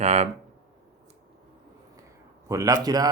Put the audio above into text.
ครับ ผลลัพธ์ที่ได้